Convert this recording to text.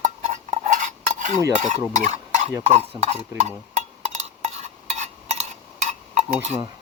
Ну, я так роблю, я пальцем притримую. Можна.